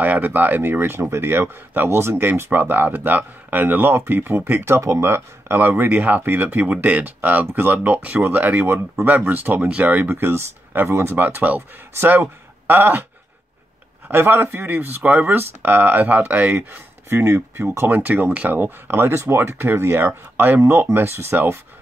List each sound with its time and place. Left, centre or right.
0.0 s speech: right
10.0 s speech: right
14.1 s speech: right
17.1 s speech: right
17.9 s speech: right